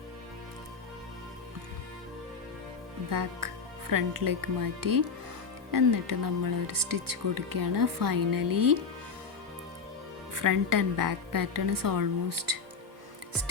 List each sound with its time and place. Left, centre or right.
3.1 s speech: right
10.3 s speech: right